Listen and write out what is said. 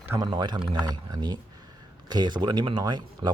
ถ้ามันน้อยทำยังไง อันนี้โอเค สมมติอันนี้มันน้อยเรา